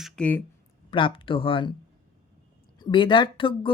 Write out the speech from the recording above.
প্রাপ্ত হন। বেদার্থজ্ঞ।